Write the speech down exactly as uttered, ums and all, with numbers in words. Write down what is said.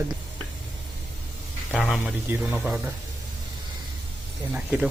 ધાણા મરી જીરુંનો પાવડર એ નાખી દઉં.